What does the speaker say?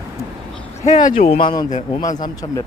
해야지 5만 원, 5만 3천 몇.